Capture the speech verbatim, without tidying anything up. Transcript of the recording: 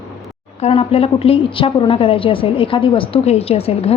कारण आपल्याला कुठली इच्छा पूर्ण करायची असेल, एखादी वस्तू घ्यायची असेल, घर.